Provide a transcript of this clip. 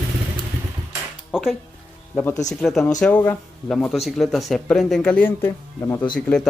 Ok, la motocicleta no se ahoga, la motocicleta se prende en caliente, la motocicleta.